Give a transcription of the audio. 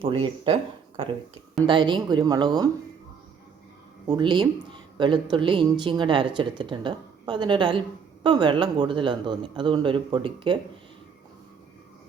പുളിയിട്ട് കറി വയ്ക്കും. കാന്താരിയും കുരുമുളകും ഉള്ളിയും വെളുത്തുള്ളി ഇഞ്ചിയും കൂടെ അരച്ചെടുത്തിട്ടുണ്ട്. അപ്പോൾ അതിനൊരല്പം വെള്ളം കൂടുതലാണെന്ന് തോന്നി, അതുകൊണ്ടൊരു പൊടിക്ക്.